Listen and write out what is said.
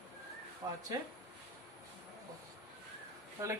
5-এর। তাহলে।